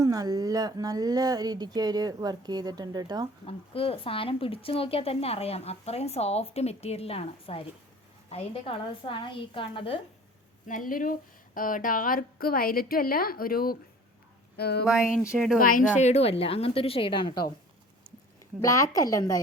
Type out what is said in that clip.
നല്ല നല്ല രീതിക്ക് ഒരു വർക്ക് ചെയ്തിട്ടുണ്ട് കേട്ടോ. നമുക്ക് സാധനം പിടിച്ചു നോക്കിയാൽ തന്നെ അറിയാം, അത്രയും സോഫ്റ്റ് മെറ്റീരിയലാണ് സാരി. അതിന്റെ കളേഴ്സാണ് ഈ കാണുന്നത്. നല്ലൊരു ഡാർക്ക് വയലറ്റും അല്ല, ഒരു വൈൻ ഷെയ്ഡും വൈൻ ഷെയ്ഡും അല്ല, അങ്ങനത്തെ ഒരു ഷെയ്ഡാണ് കേട്ടോ. ബ്ലാക്ക് അല്ല എന്തായാലും.